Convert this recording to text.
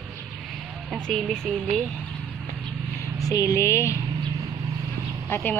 Ang sili, sili. Sili. Ate.